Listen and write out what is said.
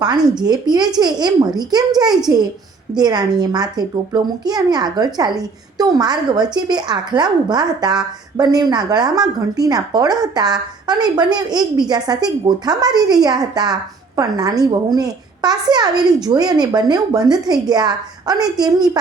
પાણી જે પીવે છે એ મરી કેમ જાય છે? દેરાણીએ માથે ટોપલો મૂકી અને આગળ ચાલી તો માર્ગ વચ્ચે બે આખલા ઊભા હતા. બંનેના ગળામાં ઘંટીના પડ હતા અને બંને એકબીજા સાથે ગોથા મારી રહ્યા હતા. પણ નાની વહુને પાસે આવેલી જોઈ અને બંને બંધ થઈ ગયા અને તેમની.